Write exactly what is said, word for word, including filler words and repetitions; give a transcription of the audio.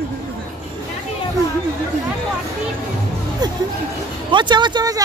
Watch out, watch out, watch out.